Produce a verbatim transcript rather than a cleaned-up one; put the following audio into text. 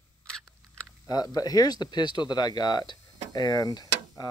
Uh, but here's the pistol that I got, and